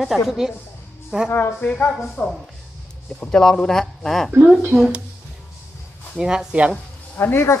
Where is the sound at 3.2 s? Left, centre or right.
Centre.